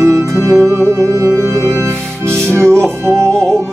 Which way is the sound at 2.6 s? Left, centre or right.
Centre.